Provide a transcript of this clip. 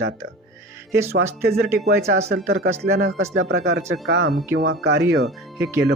जातं. हे स्वास्थ्य जर टिकवायचं असेल तर कसल्या ना कसल्या प्रकारचं काम किंवा कार्य हे केलं.